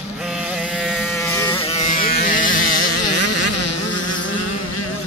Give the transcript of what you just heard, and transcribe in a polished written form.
(no speech)